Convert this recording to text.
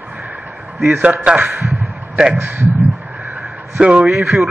These are tough texts. So if you